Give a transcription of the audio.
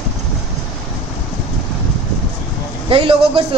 कई लोगों को।